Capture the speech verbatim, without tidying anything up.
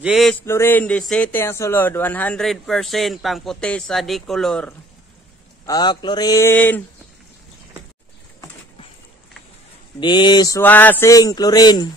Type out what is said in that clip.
Jis Chlorine, D C T ang sulod, one hundred percent pangputi sa decolor. Ah, chlorine. Dishwashing chlorine.